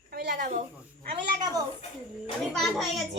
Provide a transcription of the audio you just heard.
আমি লাগাবো, আমি লাগাবো, আমি বাদ হয়ে গেছি।